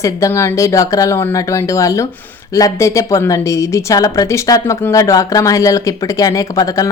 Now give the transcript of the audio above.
సిద్ధంగా ఉండి డ్వాక్రాలో ఉన్నటువంటి వాళ్ళు లబ్ధి అయితే పొందండి. ఇది చాలా ప్రతిష్టాత్మకంగా డ్వాక్రా మహిళలకు ఇప్పటికే అనేక పథకాలను.